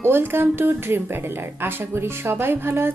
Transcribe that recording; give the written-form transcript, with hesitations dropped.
Welcome to Dream Peddler. আশা করি সবাই ভালো।